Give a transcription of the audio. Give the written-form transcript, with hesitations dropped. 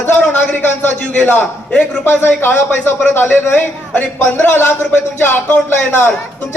हजारो नागरिकांचा जीव गेला, एक रुपयाचाही काळा पैसा परत आले नाही आणि 15 लाख रुपये तुमच्या अकाउंटला येणार. तुमच्या.